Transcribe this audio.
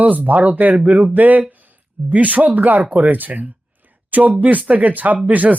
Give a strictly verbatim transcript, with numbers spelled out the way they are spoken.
ভারতের বিরুদ্ধে বিষোদ্গার করেছেন। চব্বিশ থেকে ছাব্বিশে।